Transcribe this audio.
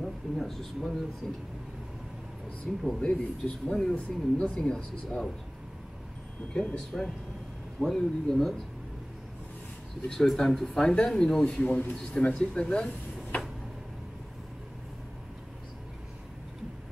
Nothing else, just one little thing. A simple lady, just one little thing and nothing else is out. Okay, let's try. One little ligament. So it takes a little time to find them, you know, if you want to be systematic like that.